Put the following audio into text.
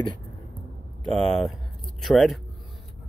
Tread.